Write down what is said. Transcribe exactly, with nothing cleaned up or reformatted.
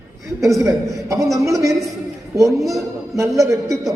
മനസ്സിലായി? അപ്പൊ നമ്മൾ മീൻസ് ഒന്ന് നല്ല വ്യക്തിത്വം.